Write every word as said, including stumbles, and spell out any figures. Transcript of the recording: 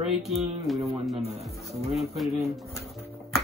Breaking, we don't want none of that. So we're gonna put it in.